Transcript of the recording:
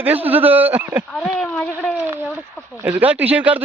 तेच तुझं तर. अरे, माझ्याकडे एवढेच कपडे. काय टी शर्ट काढ.